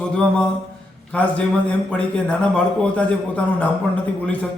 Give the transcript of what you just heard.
શોધવામાં ખાસ જહેમત એમ પડી કે નાના બાળકો હતા જે પોતાનું નામ પણ નથી બોલી શકતા.